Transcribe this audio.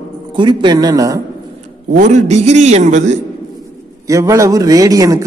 குறிப்பு என்னன்னா, ஒரு டிகிரி என்பது எவ்வளவு ரேடியனுக்கு